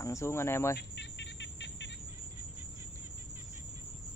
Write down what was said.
Xuống anh em ơi.